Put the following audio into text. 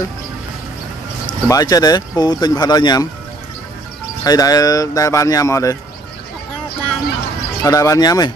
សប្បាយចិត្តទេពូទិញប្រហិតឲ្យញ៉ាំហើយដែលបានញ៉ាំអត់ទេ? បាន។ អត់ដែលបានញ៉ាំទេ។